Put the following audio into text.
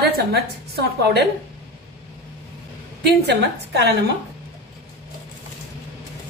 आधा चम्मच सौंठ पाउडर, 3 चम्मच काला नमक।